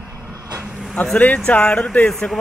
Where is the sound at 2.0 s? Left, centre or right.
Centre.